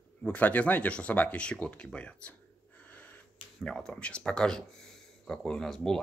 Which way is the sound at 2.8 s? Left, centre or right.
Centre.